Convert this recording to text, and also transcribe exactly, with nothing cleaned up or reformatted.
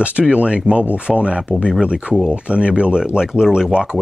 The Studio Link mobile phone app will be really cool. Then you'll be able to like literally walk away.